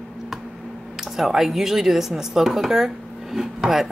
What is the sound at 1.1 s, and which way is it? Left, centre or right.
Speech, centre.